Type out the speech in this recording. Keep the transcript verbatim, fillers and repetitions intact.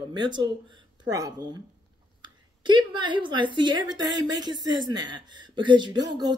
A mental problem. Keep in mind, he was like, see, everything making sense now because you don't go